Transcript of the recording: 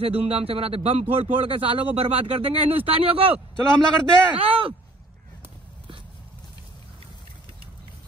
धूमधाम से मनाते, बम फोड़ फोड़ के सालों को बर्बाद कर देंगे हिंदुस्तानियों को। चलो हमला करते हैं।